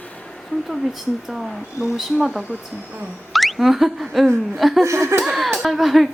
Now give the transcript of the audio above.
손톱이 진짜 너무 심하다, 그치? 응. 응.